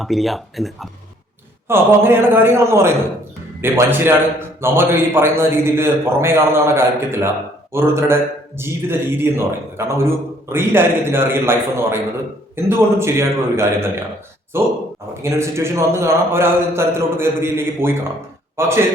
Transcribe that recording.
പിരിയാം എന്ന്. അപ്പൊ അങ്ങനെയാണ് കാര്യങ്ങളെന്ന് പറയുന്നത്. മനുഷ്യരാണ്, നമുക്ക് ഈ പറയുന്ന രീതിയിൽ പുറമേ കാണുന്നതാണ് കാര്യത്തില്ല ഓരോരുത്തരുടെ ജീവിത രീതി എന്ന് പറയുന്നത്. കാരണം ഒരു റീൽ ആയിരിക്കത്തില്ല റിയൽ ലൈഫ് എന്ന് പറയുന്നത്. എന്തുകൊണ്ടും ശരിയായിട്ടുള്ള ഒരു കാര്യം തന്നെയാണ്. സോ അവർക്ക് ഇങ്ങനെ ഒരു സിറ്റുവേഷൻ വന്ന് കാണാം, അവർ ആ ഒരു തരത്തിലോട്ട് വേർപിരിയലിലേക്ക് പോയി കാണാം. പക്ഷേ